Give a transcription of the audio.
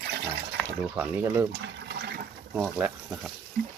มาดูฝั่งนี้ก็เริ่ม งอกแล้วนะครับ